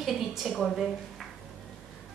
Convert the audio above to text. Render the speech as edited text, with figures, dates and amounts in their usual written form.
খেতে ইচ্ছে করবে।